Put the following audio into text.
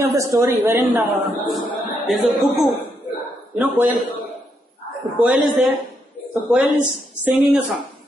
Of the story wherein there is a cuckoo, you know, koel. The koel is there. So koel is singing a song.